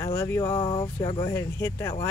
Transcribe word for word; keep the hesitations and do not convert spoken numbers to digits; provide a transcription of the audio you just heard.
I love you all. If y'all go ahead and hit that like.